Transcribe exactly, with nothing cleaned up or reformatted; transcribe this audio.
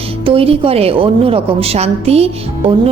তৈরি করে অন্যরকম শান্তি, অন্য।